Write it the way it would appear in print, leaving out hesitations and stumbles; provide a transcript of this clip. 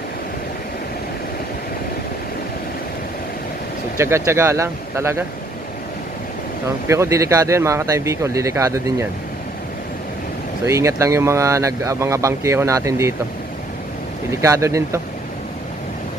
So tiyaga-tiyaga lang talaga. So, pero delikado yan mga katay Bicol, delikado din yan. So ingat lang yung mga bangkero natin dito. Delikado din to.